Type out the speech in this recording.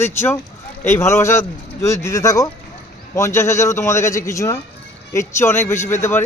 দিচ্ছ, এই ভালোবাসা যদি দিতে থাকো 50,000ও তোমাদের কাছে কিছু না, এর চেয়ে অনেক বেশি পেতে পারি।